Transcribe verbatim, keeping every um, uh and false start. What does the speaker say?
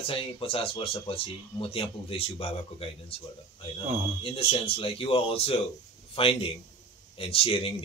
चाहिँ पचास वर्षपछि म त्यहाँ पुग्दैछु बाबाको गाइडेन्सबाट, होइन? In the sense, like, you are also finding and sharing.